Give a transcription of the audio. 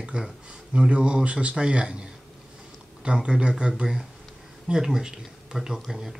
Нулевого состояния. Там, когда как бы нет мысли, потока нет.